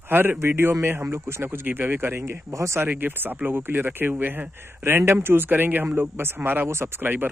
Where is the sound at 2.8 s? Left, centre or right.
Right.